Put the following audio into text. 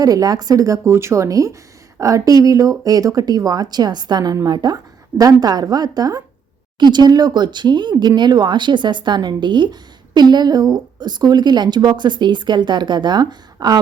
రిలాక్స్డ్గా కూర్చొని టీవీలో ఏదో ఒకటి వాచ్ చేస్తానన్నమాట. దాని తర్వాత కిచెన్లోకి వచ్చి గిన్నెలు వాష్ చేసేస్తానండి. పిల్లలు స్కూల్కి లంచ్ బాక్సెస్ తీసుకెళ్తారు కదా, ఆ